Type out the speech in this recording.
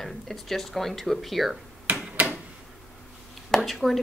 It's just going to appear. What you're going to